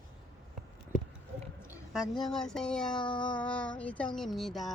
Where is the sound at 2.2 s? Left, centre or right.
Centre.